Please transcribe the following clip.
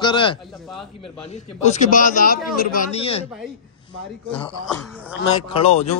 है। अल्लाह पाक की मेहरबानी, उसके बाद आपकी मेहरबानी है। भाई हमारी कोई बात नहीं है। मैं खड़ा हो जाऊं।